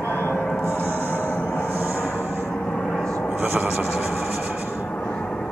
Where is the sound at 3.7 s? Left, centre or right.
Centre.